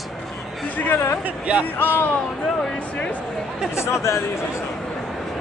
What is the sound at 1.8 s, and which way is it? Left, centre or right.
Speech, left.